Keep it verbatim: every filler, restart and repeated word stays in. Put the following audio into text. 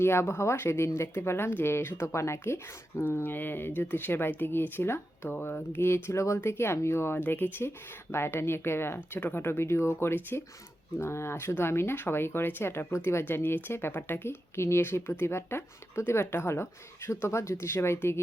আবহাওয়া, সেদিন দেখতে পেলাম যে সুতপা নাকি জ্যোতিষের বাড়িতে গিয়েছিল। তো গিয়েছিল বলতে কি, আমিও দেখেছি বা এটা নিয়ে একটা ছোটোখাটো ভিডিও করেছি। শুধু আমি না, সবাই করেছে, একটা প্রতিবাদ জানিয়েছে। ব্যাপারটা কি, কী নিয়ে সেই প্রতিবাদটা? প্রতিবাদটা হলো সুতপা জ্যোতিষের বাড়িতে গিয়ে।